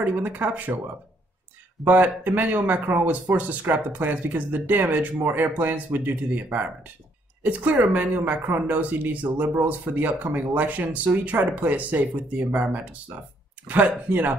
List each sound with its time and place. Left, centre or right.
0.0 s speech: right
1.9 s speech: right